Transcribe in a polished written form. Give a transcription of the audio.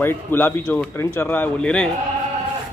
White गुलाबी जो trend चल रहा है वो ले रहे हैं।